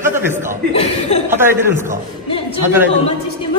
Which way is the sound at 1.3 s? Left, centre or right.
Centre.